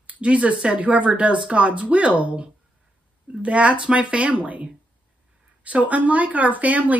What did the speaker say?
Jesus said, whoever does God's will, that's my family. So unlike our family